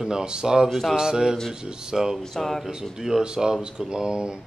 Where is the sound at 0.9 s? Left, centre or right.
Centre.